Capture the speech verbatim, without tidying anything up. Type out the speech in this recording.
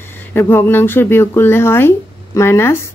ভগ্নাংশের বিয়োগ করলে হয় মাইনাস।